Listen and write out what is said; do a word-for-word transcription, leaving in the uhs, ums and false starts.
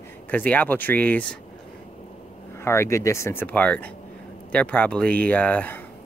'Cause the apple trees are a good distance apart. They're probably uh,